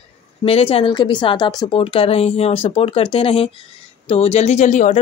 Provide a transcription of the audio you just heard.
मेरे चैनल के भी साथ आप सपोर्ट कर रहे हैं और सपोर्ट करते रहें। तो जल्दी जल्दी ऑर्डर।